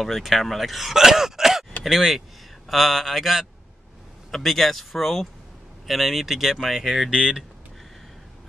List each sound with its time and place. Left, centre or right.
0.0 s speech: centre
7.1 s speech: right